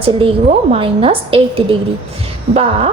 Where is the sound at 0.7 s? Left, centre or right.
Right.